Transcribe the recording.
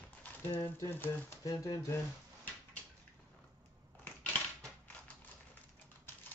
Dun, dun, dun, dun, dun, dun.